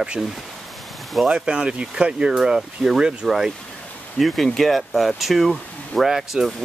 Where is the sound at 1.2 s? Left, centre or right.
Centre.